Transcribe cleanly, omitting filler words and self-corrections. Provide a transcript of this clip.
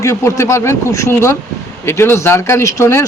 কেউ পড়তে পারবেন, খুব সুন্দর। এটা হলো জারকান স্টোনের।